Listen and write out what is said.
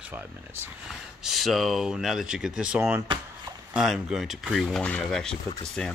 5 minutes. So now that you get this on, I'm going to pre-warn you, I've actually put this damn